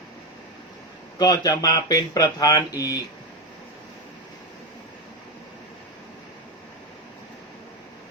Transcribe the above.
ก็จะมาเป็นประธานอีก